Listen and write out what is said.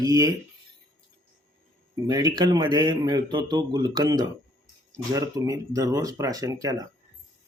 मेडिकलमध्ये मिळतो तो गुलकंद जर तुम्ही दररोज प्राशन केला.